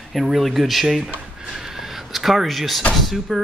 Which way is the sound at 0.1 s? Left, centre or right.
Centre.